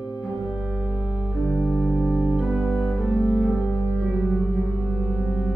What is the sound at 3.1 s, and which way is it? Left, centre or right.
Cello, centre.